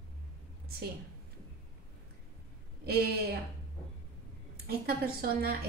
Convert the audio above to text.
Sí. Esta persona